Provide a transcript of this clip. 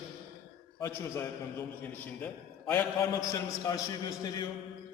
Açıyoruz ayaklarımızı omuz genişliğinde. Ayak parmak uçlarımız karşıyı gösteriyor.